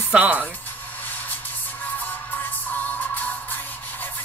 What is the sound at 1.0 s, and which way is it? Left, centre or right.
Spray, left.